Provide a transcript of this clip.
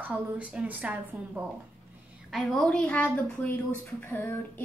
Colors and a styrofoam bowl. I've already had the Playdohs prepared.